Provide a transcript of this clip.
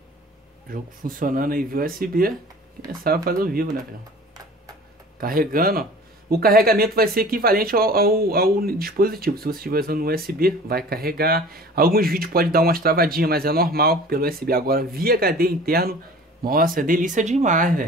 Jogo funcionando aí via USB. Quem sabe faz ao vivo, né, filho? Carregando, ó. O carregamento vai ser equivalente ao dispositivo. Se você estiver usando USB, vai carregar. Alguns vídeos podem dar umas travadinhas, mas é normal pelo USB. Agora, via HD interno, nossa, é delícia demais, velho.